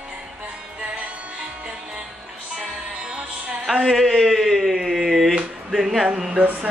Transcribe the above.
Dengan dosa.